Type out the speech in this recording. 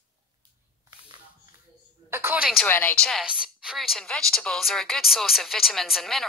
According to NHS, fruit and vegetables are a good source of vitamins and minerals.